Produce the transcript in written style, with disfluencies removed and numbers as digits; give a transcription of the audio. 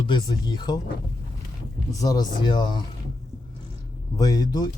Сюди заїхав. Зараз я вийду.